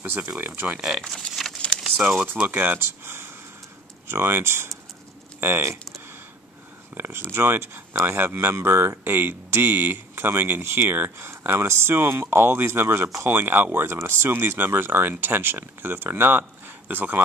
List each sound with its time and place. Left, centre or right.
0.0 s speech: right
1.4 s a sound: centre
2.0 s speech: centre
2.3 s speech: right
7.0 s speech: right